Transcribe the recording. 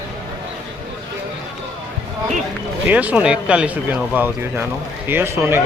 1341 રૂપિયાનો ભાવ થયો છે આનો, 1300.